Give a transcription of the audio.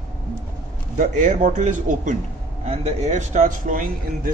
The air bottle is opened and the air starts flowing in this.